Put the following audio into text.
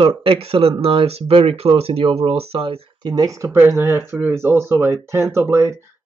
Are excellent knives, very close in the overall size. The next comparison I have for you is also a Tanto blade.